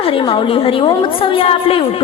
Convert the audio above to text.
हरी माऊली हरिओम उत्सव या आपले.